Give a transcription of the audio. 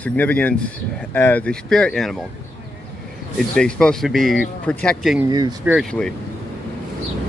Significance as a spirit animal. They're supposed to be protecting you spiritually.